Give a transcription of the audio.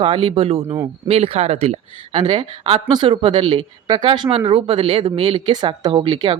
ಖಾಲಿ ಬಲೂನು, ಮೇಲಕ್ಕೆ ಹಾರೋದಿಲ್ಲ. ಅಂದರೆ ಆತ್ಮಸ್ವರೂಪದಲ್ಲಿ ಪ್ರಕಾಶಮಾನ ರೂಪದಲ್ಲಿ ಅದು ಮೇಲಕ್ಕೆ ಸಾಗ್ತಾ ಹೋಗಲಿಕ್ಕೆ.